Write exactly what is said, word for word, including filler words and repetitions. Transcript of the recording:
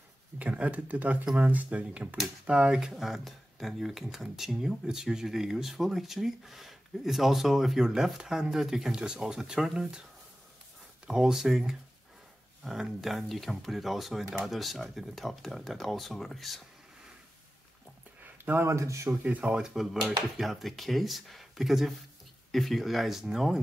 You can edit the documents, then you can put it back, and then you can continue. It's usually useful actually. It's also, if you're left-handed, you can just also turn it, the whole thing, and then you can put it also in the other side, in the top there. That also works. Now I wanted to showcase how it will work if you have the case, because if, if you guys know,